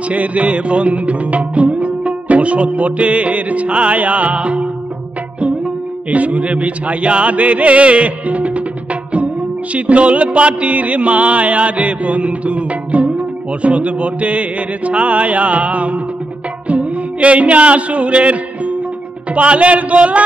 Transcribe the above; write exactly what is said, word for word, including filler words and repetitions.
রে বন্ধু ওষুধ বটের ছায়া, এই সুরে বিছাইয়া দে রে শীতল পাটির মায়া রে বন্ধু ওষুধ বটের ছায়া। এই না সুরের পালের দোলা।